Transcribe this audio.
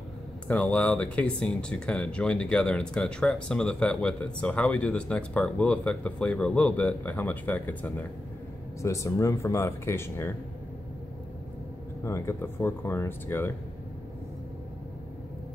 It's going to allow the casein to kind of join together, and it's going to trap some of the fat with it. So how we do this next part will affect the flavor a little bit by how much fat gets in there. So there's some room for modification here. Get the four corners together.